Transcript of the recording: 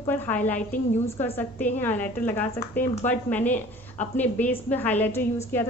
पर highlighting use कर सकते हैं, हाइलाइटर लगा सकते हैं, बट मैंने अपने बेस में हाइलाइटर यूज़ किया था।